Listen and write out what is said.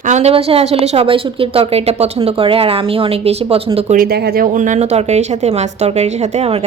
আমাদের বাসায় আসলে সবাই শুটকির তরকারিটা পছন্দ করে, আর আমিও অনেক বেশি পছন্দ করি। দেখা যায় অন্যান্য তরকারির সাথে মাছ তরকারির সাথে আমার